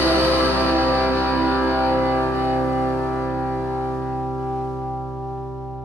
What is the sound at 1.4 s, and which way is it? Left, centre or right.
Music, right.